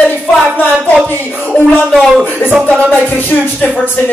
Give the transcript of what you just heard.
Any 5'9" body. All I know is I'm gonna make a huge difference in